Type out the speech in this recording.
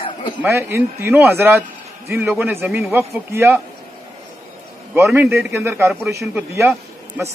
मैं इन तीनों हजरात जिन लोगों ने जमीन वक्फ किया, गवर्नमेंट रेट के अंदर कारपोरेशन को दिया, मैं।